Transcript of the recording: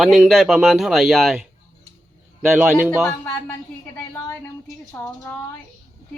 วันหนึ่งได้ประมาณเท่าไหร่ยาย ได้100บ่ บางวันบางทีก็ได้100บางทีก็200ที